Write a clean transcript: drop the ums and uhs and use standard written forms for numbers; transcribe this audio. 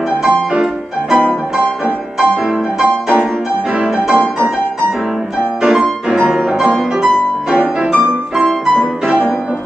(no speech)